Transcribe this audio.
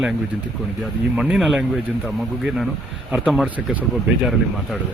Language ಅಂತ ಇಟ್ಕೊಂಡಿದ್ದೆ, ಅದು ಈ ಮಣ್ಣಿನ ಲ್ಯಾಂಗ್ವೇಜ್ ಅಂತ ಆ ಮಗುಗೆ ನಾನು ಅರ್ಥ ಮಾಡಿಸೋಕ್ಕೆ ಸ್ವಲ್ಪ ಬೇಜಾರಲ್ಲಿ ಮಾತಾಡಿದೆ.